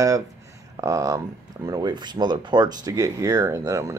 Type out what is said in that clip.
I'm going to wait for some other parts to get here, and then I'm going